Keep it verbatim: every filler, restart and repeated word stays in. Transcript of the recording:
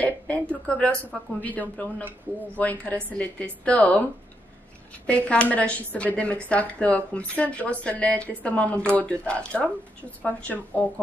Pentru că vreau să fac un video împreună cu voi în care să le testăm pe cameră și să vedem exact cum sunt. O să le testăm amândouă deodată și o să facem o